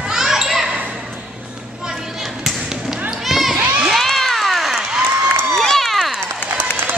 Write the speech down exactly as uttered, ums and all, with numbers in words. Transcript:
Yeah! Yeah!